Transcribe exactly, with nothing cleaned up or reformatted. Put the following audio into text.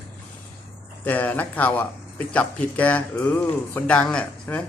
แต่นักข่าวอ่ะไปจับผิดแก เออ คนดังอ่ะใช่ไหม